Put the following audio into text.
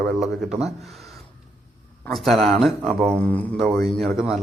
വെള്ളമൊക്കെ കിട്ടുന്ന സ്ഥലമാണ്. അപ്പം എന്താ ഒഴിഞ്ഞ് കിടക്കുന്ന.